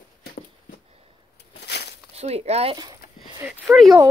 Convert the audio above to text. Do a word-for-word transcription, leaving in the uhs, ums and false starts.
Sweet, right? Pretty old.